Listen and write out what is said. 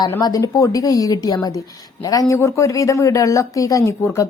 കാരണം അതിന്റെ പൊടി കൈ കിട്ടിയാൽ മതി. പിന്നെ കഞ്ഞിക്കൂർക്ക ഒരുവിധം വീടുകളിലൊക്കെ ഈ കഞ്ഞിക്കൂർക്ക.